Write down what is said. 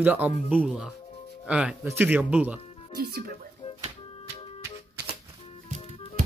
The Umbula. Alright, let's do the Umbula. Do super well.